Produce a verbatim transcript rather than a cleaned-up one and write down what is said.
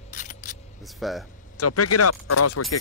That's fair. So pick it up, or else we're kicking.